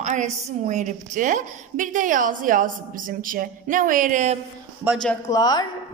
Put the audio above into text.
Resim veribdi. Bir də yazı yazıb bizimki. Nə verib? Bacaklar.